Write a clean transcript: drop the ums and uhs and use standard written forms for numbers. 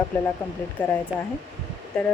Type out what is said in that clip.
आपल्याला कंप्लीट करायचा आहे. तर.